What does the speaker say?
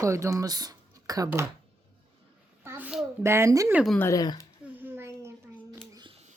Koyduğumuz kabı. Babu. Beğendin mi bunları? Anne.